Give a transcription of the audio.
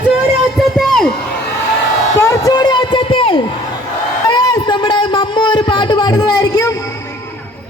കുറച്ചുകൂടി ഒച്ചത്തിൽ, കുറച്ചുകൂടി ഒച്ചത്തിൽ. Yes, നമ്മുടെ മമ്മു ഒരു പാട്ട് പാടുന്നതായിരിക്കും.